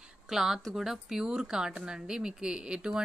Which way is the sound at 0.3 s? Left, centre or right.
Centre.